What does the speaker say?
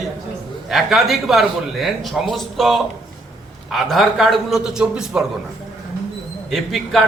একাধিকবার বললেন সমস্ত আধার কার্ডগুলো তো 24 পরগনা, এপিক কার্ড।